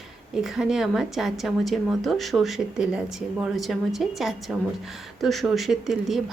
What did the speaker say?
এখানে আমার 4 চামচের মতো সর্ষের তেল আছে, বড় চামচে 4 চামচ। তো সর্ষের তেল দিয়ে।